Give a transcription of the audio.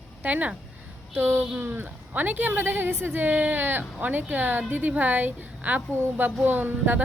তাই না? তো অনেকেই আমরা দেখা গেছে যে অনেক দিদি ভাই, আপু বা বোন, দাদা।